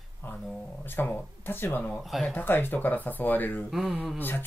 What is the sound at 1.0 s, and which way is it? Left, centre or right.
Speech, left.